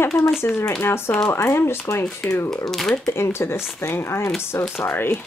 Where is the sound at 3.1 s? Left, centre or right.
Left.